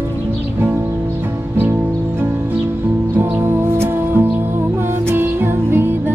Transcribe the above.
Toma minha vida.